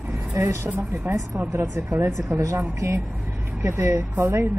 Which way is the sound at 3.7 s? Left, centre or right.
Right.